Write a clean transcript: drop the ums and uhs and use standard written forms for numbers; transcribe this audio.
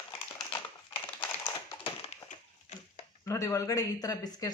ನೋಡಿ, ಒಳಗಡೆ ಈ ಥರ ಬಿಸ್ಕೆಟ್ಸ್.